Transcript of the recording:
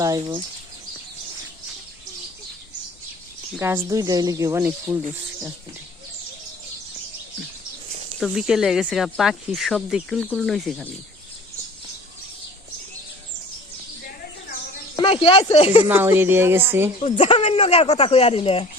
আইব। গাছ দুইটা হইলে কি অনেক ফুল দিচ্ছে গাছ দুইটা। তো বিকেলে গেছে গা, পাখি সব দিক কুলকুল নইছে খালি। কি আছে? এই যে মা রেডি হয়ে গেছে। জামেন নগার কথা কই আরি না।